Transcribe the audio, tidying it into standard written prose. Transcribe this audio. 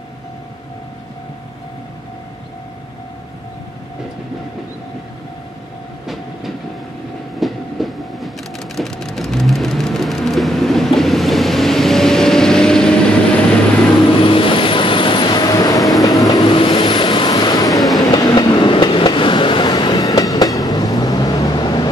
(no speech)